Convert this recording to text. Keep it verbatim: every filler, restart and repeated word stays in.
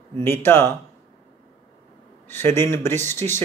নিতা, সেদিন বৃষ্টি।